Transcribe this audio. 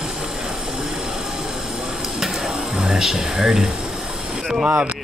Oh, that shit hurting. My